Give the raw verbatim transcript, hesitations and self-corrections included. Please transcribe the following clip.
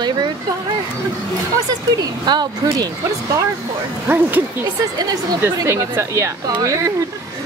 Flavored? Bar. Oh, it says pudding. Oh, pudding. What is bar for? I'm confused. It says, and there's a little pudding this thing. It's a, yeah. Bar. Weird.